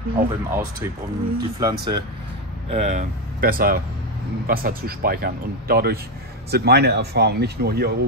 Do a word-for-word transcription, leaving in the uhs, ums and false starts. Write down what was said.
Auch im Austrieb, um die Pflanze äh, besser Wasser zu speichern. Und dadurch sind meine Erfahrungen nicht nur hier.